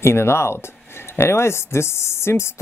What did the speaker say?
in and out. Anyways, this seems to